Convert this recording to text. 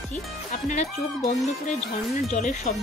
আপনারা চোখ বন্ধ করে ঝর্ণার জলের শব্দ।